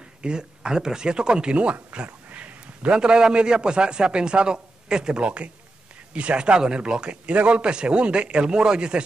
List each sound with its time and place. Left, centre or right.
0.2 s a man's voice: right
2.3 s a sound: right
3.0 s a man's voice: centre